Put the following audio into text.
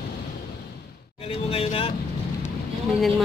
Galing mo ngayon ha. May.